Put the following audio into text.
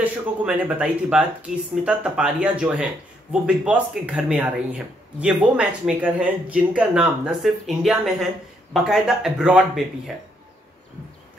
दर्शकों को मैंने बताई थी बात कि स्मिता तपारिया जो हैं वो बिग बॉस के घर में आ रही हैं। ये वो मैच मेकर हैं जिनका नाम न सिर्फ इंडिया में है, बाकायदा अब्रॉड में भी है।